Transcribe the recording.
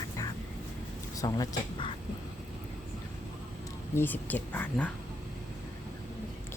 นะครับ ซองละ7 บาท 27 บาทนะ